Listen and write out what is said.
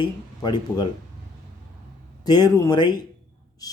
படிப்புகள். தேர்வு முறை.